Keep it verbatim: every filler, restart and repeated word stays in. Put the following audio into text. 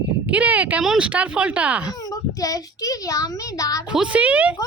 কিরে, কেমন স্টার ফলটা? খুব টেস্টি, আমি দারুণ। খুশি?